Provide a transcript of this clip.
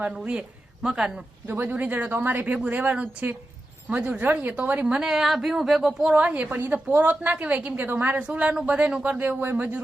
રહે મકાનનું. જો મજૂરી જડે તો અમારે ભેગું રહેવાનું જ છે. મજૂર જડીએ તો વળી મને આ ભીહું ભેગો પોરો આવીએ, પણ એ તો પોરો જ ના કહેવાય, કેમ કે તો મારે સુલાનું બધાનું કરી દેવું હોય મજૂર.